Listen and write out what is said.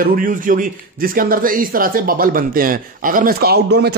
जरूर यूज की होगी, जिसके अंदर से इस तरह से बबल बनते हैं। अगर मैं इसको आउटडोर में